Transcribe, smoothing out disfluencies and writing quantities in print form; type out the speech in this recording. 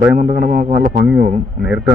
പറയുന്നുണ്ട് കാണുമ്പോൾ നമുക്ക് നല്ല ഭംഗി തോന്നും. നേരിട്ട്.